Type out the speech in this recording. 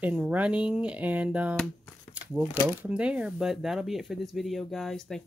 and running, and we'll go from there. But that'll be it for this video, guys. Thank